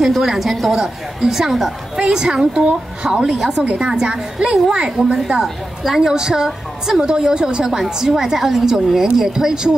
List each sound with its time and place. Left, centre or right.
0.0 s a woman's voice: centre
2.0 s a woman's voice: centre
4.8 s a woman's voice: centre